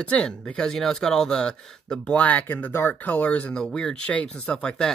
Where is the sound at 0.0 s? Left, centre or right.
Left.